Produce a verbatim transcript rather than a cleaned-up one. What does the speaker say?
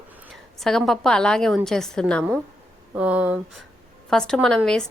సగం పప్పు అలాగే ఉంచేస్తున్నాము. ఫస్ట్ మనం వేసిన.